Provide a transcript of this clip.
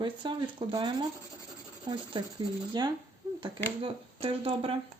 Відкладаємо. Ось такий є. Таке теж добре.